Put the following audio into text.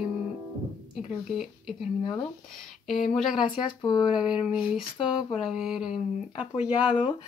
Y creo que he terminado. Muchas gracias por haberme visto, por haber apoyado.